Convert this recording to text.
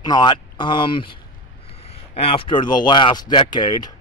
Not. After the last decade.